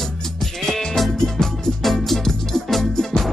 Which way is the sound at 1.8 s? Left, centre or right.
Centre.